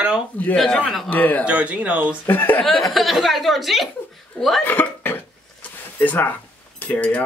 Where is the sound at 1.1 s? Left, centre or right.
Left.